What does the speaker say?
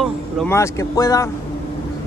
Lo más que pueda.